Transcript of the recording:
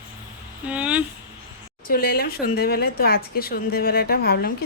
চলে এলাম সন্ধেবেলায়। তো আজকে সন্ধেবেলাটা ভাবলাম কি